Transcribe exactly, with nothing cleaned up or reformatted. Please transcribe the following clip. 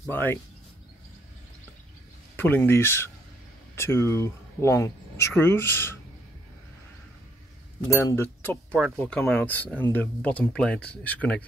By pulling these two long screws. Then the top part will come out and the bottom plate is connected.